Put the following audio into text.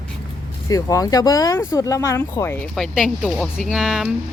ซื้อของเจ้าเบิ้งสุดแล้วมานำข่อย ข่อยแต่งตัวออกสิงาม